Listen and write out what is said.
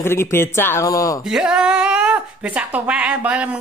Ngringi becak ngono. Ya, becak tuwek.